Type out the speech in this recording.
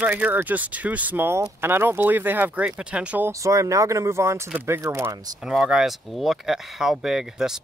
Right here are just too small, and I don't believe they have great potential, so I'm now going to move on to the bigger ones. And wow, guys, look at how big this